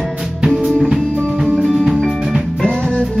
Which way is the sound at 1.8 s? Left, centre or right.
Centre.